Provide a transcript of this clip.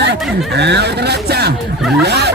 เอาละจ้าและ